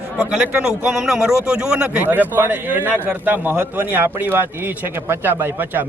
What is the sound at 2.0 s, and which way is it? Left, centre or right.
A man's voice, right.